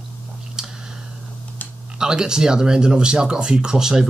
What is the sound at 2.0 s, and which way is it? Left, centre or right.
Speech, centre.